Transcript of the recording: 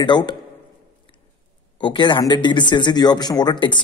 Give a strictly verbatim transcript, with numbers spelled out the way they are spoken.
Out. Okay, hundred degree Celsius evaporation water takes.